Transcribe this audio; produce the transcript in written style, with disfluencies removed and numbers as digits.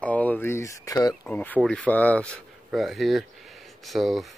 All of these cut on the 45s right here. So